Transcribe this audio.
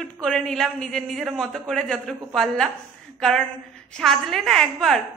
করে নিলাম নিজের নিজের মতো করে যতটুকু পারলাম, কারণ সাজলে না একবার।